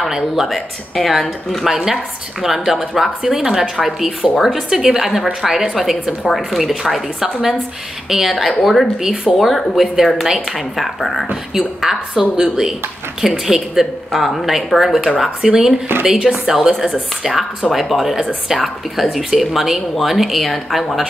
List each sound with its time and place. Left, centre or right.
0.5 s speech: centre
1.7 s a woman's voice: centre
9.0 s a woman's voice: centre
11.5 s a woman's voice: centre